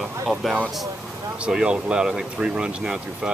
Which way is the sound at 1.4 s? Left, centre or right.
Centre.